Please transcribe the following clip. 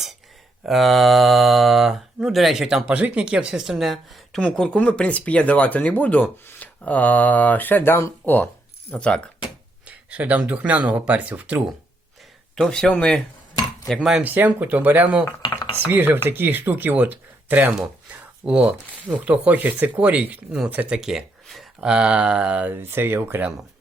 Ну, до речі, там пажитник є, все остальне. Тому куркуми, в принципі, я давати не буду. Ще дам, о, отак. Ще дам духмяного перцю втру. То все ми, як маємо сімку, то беремо свіже в такі штуки, от, тремо. О, ну, хто хоче, цикорій, ну, це таке. Це є окремо.